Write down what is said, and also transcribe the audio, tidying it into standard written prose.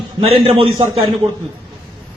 നരേന്ദ്രമോദി സർക്കാരിന് കൊടുത്തത്.